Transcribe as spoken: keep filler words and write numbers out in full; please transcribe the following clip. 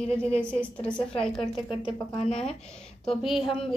धीरे धीरे इसे इस तरह से फ्राई करते करते पकाना है। तो अभी हम।